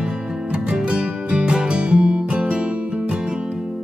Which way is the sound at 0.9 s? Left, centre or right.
Right.